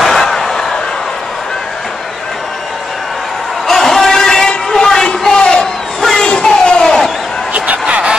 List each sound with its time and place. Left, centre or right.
0.0 s slam: centre
3.6 s vehicle: centre
5.9 s crowd: centre
7.5 s a sound: right